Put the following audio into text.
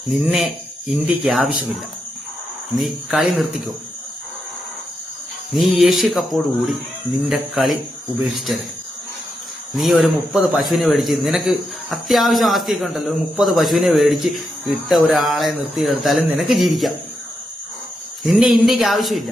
നിന്നെ ഇന്ത്യക്ക് ആവശ്യമില്ല. നീ കളി നിർത്തിക്കോ. നീ ഏഷ്യ കപ്പോടുകൂടി നിന്റെ കളി ഉപേക്ഷിച്ചത്. നീ ഒരു 30 പശുവിനെ മേടിച്ച്, നിനക്ക് അത്യാവശ്യം ആസ്തിയൊക്കെ ഉണ്ടല്ലോ, 30 പശുവിനെ മേടിച്ച് ഇട്ട ഒരാളെ നിർത്തിയെടുത്താലും നിനക്ക് ജീവിക്കാം. നിന്നെ ഇന്ത്യക്ക് ആവശ്യമില്ല.